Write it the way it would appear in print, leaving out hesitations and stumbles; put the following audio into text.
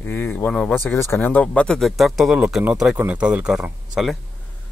Y bueno, va a seguir escaneando, va a detectar todo lo que no trae conectado el carro, ¿sale?